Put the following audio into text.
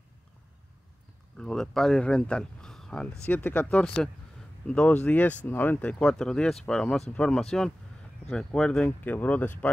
Lo de Party Rental al 714-210-9410 para más información. Recuerden que Brothers.